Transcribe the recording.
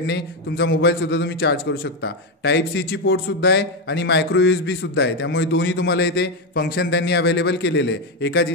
तुमचा मोबाईलसुद्धा तुम्ही चार्ज करू शकता. टाईप सीची पोर्टसुद्धा आहे आणि मायक्रो USB सुद्धा आहे, त्यामुळे दोन्ही तुम्हाला इथे फंक्शन त्यांनी अवेलेबल केलेले आहे. एका.